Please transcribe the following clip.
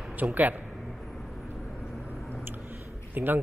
Chống kẹt. Tính năng.